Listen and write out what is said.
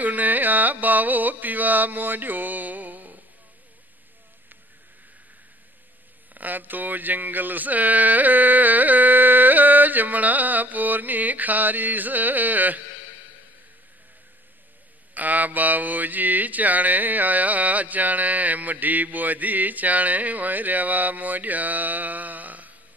ને આ બાવો પીવા મોડ્યો. આ તો જંગલ છે, જમણા પોરની ખારી છે. આ બાવોજી ચાણે આયા, ચાણે મઢી બોધી, ચાણે રેવા મોડ્યા.